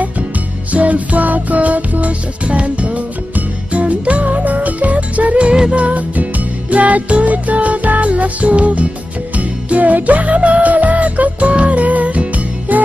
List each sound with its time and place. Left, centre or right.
0.7 s music: right